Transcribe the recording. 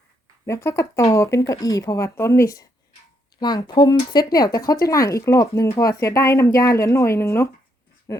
เดี๋ยวเขาก็ต่อเป็นเก้าอี้เพราะว่าตอนนี้ ล้างพรมเสร็จแล้วแต่เขาจะล้างอีกรอบหนึ่งเพราะว่าเสียดายน้ำยาเหลือหน่อยหนึ่งเนาะ